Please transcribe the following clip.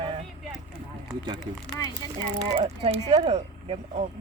รู้จักอยู่ โอ้ใส่เสื้อเถอะเดี๋ยวออก